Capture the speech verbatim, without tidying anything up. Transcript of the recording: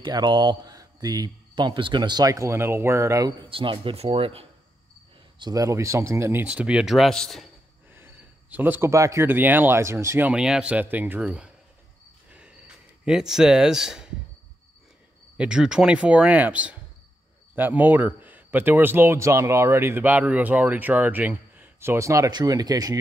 At all. The pump is gonna cycle and it'll wear it out. It's not good for it. So that'll be something that needs to be addressed. So let's go back here to the analyzer and see how many amps that thing drew. It says it drew twenty-four amps, that motor, but there was loads on it already. The battery was already charging, so it's not a true indication.